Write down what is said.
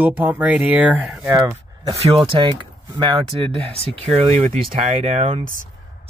Fuel pump right here. We have the fuel tank mounted securely with these tie downs.